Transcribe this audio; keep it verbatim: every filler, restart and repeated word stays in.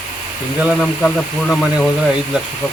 ಹಿಂದೆಲ್ಲ ನಮ್ಮ ಕಾಲದ ಪೂರ್ಣ ಮನೆ ಹೋದರೆ ಐದು ಲಕ್ಷ ರೂಪಾಯಿ.